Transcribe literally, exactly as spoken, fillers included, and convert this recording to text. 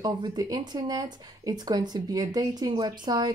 Over the internet. It's going to be a dating website.